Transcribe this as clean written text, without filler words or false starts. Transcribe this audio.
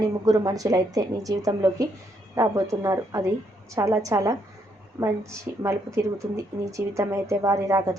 ముగ్గురు మనుషులైతే నీ జీవితంలోకి రాబోతున్నారు. అది చాలా చాలా మంచి మలుపు తిరుగుతుంది నీ జీవితం అయితే వారి రాకతో.